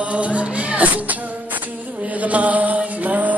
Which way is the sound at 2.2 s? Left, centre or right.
Right.